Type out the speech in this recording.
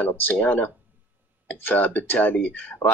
صيانة، فبالتالي.